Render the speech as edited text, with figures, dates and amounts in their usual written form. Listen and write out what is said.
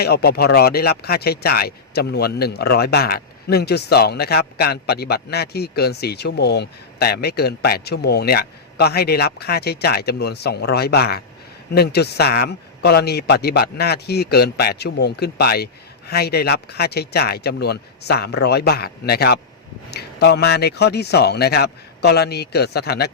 อปพรได้รับค่าใช้จ่ายจำนวน 100 บาท 1.2 นะครับ การปฏิบัติหน้าที่เกิน 4 ชั่วโมง แต่ไม่เกิน 8 ชั่วโมงเนี่ย ก็ให้ได้รับค่าใช้จ่ายจำนวน 200 บาท 1.3 กรณีปฏิบัติหน้าที่เกิน 8 ชั่วโมงขึ้นไป ให้ได้รับค่าใช้จ่ายจำนวน 300 บาทนะครับ ต่อมาในข้อที่ 2 นะครับ กรณีเกิดสถาน